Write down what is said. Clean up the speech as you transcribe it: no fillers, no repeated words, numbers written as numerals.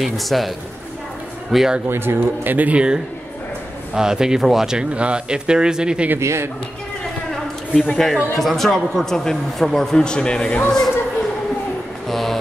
Being said, we are going to end it here. Thank you for watching. If there is anything at the end, be prepared, because I'm sure I'll record something from our food shenanigans.